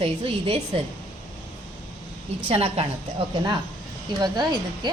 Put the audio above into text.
Size ಇದೇ ಸರಿ, ಇದು ಚೆನ್ನಾಗಿ ಕಾಣುತ್ತೆ, ಓಕೆನಾ? ಇವಾಗ ಇದಕ್ಕೆ.